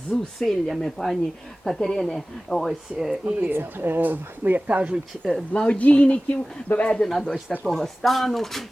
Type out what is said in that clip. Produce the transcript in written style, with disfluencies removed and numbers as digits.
Зусиллями пані Катерини, ось і, як кажуть, благодійників доведена до ось такого стану.